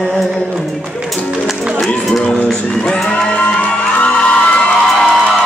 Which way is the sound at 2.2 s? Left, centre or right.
Centre.